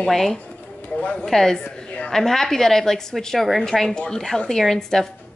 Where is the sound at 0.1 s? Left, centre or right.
Centre.